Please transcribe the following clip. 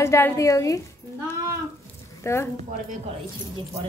डालती होगी ना तो पड़बे करै छै जे पड़े।